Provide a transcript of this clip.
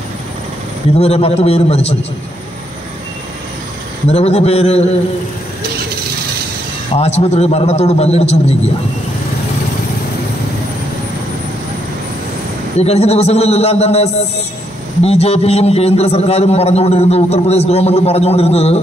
ഇതുവരെ 10 പേര് മരിച്ചു. നിരവധി പേര് ആശുപത്രിയിൽ മരണത്തോട് മല്ലടിച്ചുകൊണ്ടിരിക്കുകയാണ്. ഈ കഴിഞ്ഞ ദിവസങ്ങളിലെല്ലാം തന്നെ BJPയും കേന്ദ്ര സർക്കാരും പറഞ്ഞുകൊണ്ടിരുന്നത്, ഉത്തർപ്രദേശ് ഗവൺമെന്റും പറഞ്ഞുകൊണ്ടിരുന്നത്.